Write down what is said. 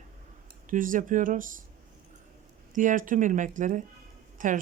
Düz yapıyoruz. Diğer tüm ilmekleri ters.